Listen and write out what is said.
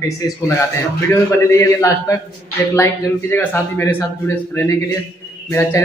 कैसे इसको लगाते हैं। वीडियो में बने रहिए लास्ट तक, एक लाइक जरूर कीजिएगा, साथ ही मेरे साथ जुड़े रहने के लिए मेरा चैनल।